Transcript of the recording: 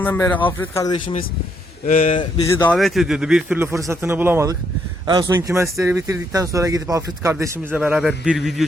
Beri Afrit kardeşimiz bizi davet ediyordu. Bir türlü fırsatını bulamadık. En son kümesleri bitirdikten sonra gidip Afrit kardeşimizle beraber bir video